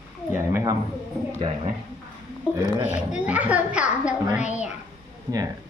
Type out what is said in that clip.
ใหญ่ไหมครับ ใหญ่ไหม เออ น่าถามทำไมอ่ะ เนี่ย